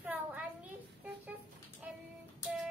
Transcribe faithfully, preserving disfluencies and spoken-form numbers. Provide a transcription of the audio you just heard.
Throw and enter.